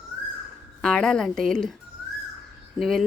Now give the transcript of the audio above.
ఆడాలంటే వెళ్ళు, నువ్వు.